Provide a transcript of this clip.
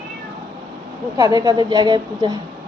কাদের কাদের জায়গায় পূজা।